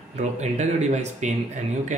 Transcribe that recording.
Enter your device pin and you can.